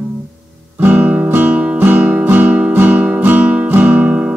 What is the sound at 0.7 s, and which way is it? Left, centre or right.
Music, right.